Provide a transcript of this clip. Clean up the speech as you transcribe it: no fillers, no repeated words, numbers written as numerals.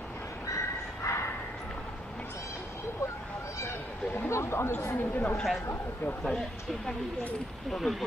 One codziennie idą na uczelnię.